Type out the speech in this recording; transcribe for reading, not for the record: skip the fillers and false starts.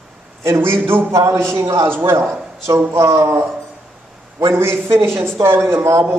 And we do polishing as well. So when we finish installing a marble